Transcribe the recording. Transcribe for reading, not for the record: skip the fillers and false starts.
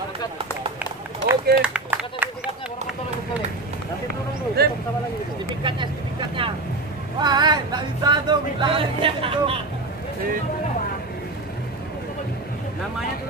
Oke. Sertifikatnya baru foto lagi sekali. Nanti turun dulu. Sertifikatnya. Wah, nggak bisa tuh, bisa itu. Namanya tuh.